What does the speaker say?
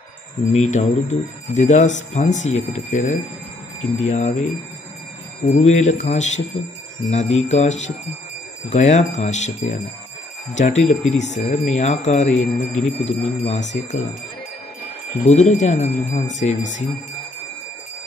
මීට අවුරුදු 2500කට පෙර ඉන්දියාවේ උරුවේල කාශ්‍යප, නදී කාශ්‍යප, ගයා කාශ්‍යප යන ජටිල පිරිස මේ ආකාරයෙන්ම ගිනි පුදමින් වාසය කළා. බුදුරජාණන් වහන්සේ විසින්.